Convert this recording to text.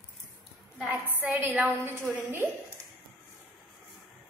Back side ఇలా ఉంది చూడండి.